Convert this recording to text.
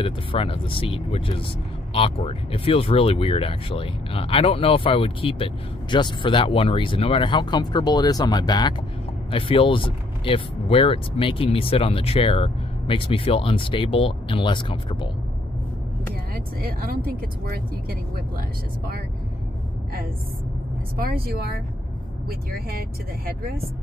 At the front of the seat, which is awkward. It feels really weird, actually. I don't know if I would keep it just for that one reason. No matter how comfortable it is on my back, I feel as if where it's making me sit on the chair makes me feel unstable and less comfortable. Yeah, I don't think it's worth you getting whiplash as far as you are with your head to the headrest.